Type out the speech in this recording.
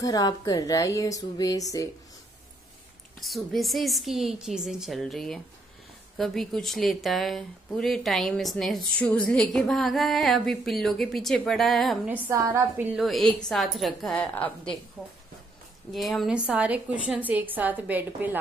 खराब कर रहा है ये सुबह से। सुबह से इसकी यही चीजें चल रही है। कभी कुछ लेता है, पूरे टाइम इसने शूज लेके भागा है, अभी पिल्लो के पीछे पड़ा है। हमने सारा पिल्लो एक साथ रखा है, आप देखो ये हमने सारे कुशन्स एक साथ बेड पे ला।